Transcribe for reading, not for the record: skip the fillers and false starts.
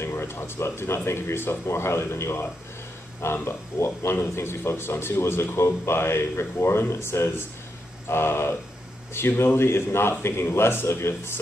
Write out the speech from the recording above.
Where it talks about do not think of yourself more highly than you ought. But one of the things we focused on too was a quote by Rick Warren. It says, humility is not thinking less of